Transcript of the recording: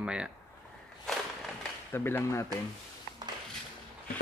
Mamaya. Tabi lang natin.